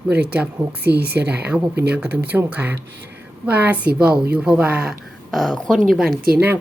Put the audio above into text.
บ่ได้จับ64เสียดายเอาบ่เป็นหยังกับท่านผู้ชมค่ะ ว่าสิเว้าอยู่เพราะว่า คนอยู่บ้านเจนาง